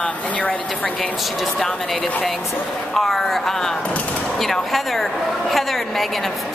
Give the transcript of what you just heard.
And you're right, at different games, she just dominated things. You know, Heather and Megan have